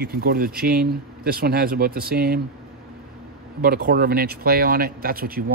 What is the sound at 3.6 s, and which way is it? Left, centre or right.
Speech, right.